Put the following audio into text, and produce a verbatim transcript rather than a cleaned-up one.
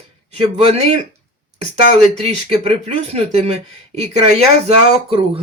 Щоб вони стали трішки приплюснутими і края заокруглені.